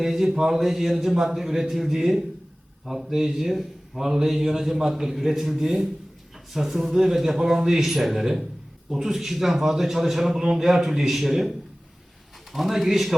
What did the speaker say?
Patlayıcı, parlayıcı, yanıcı madde üretildiği, patlayıcı, parlayıcı, yanıcı madde üretildiği, satıldığı ve depolandığı iş yerleri, 30 kişiden fazla çalışanın bulunduğu her türlü iş yeri, ana giriş.